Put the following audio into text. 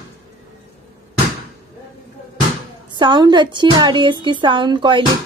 Sound अच्छी आ रही है इसकी, साउंड क्वालिटी।